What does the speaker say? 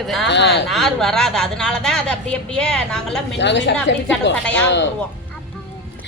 ஆஹா, நார் வராது. அதனாலதான் அது அப்படியே அப்படியே நாங்கெல்லாம் மென்னு மென்னு அப்படியே சட்டை சட்டையா விட்டுருவோம்.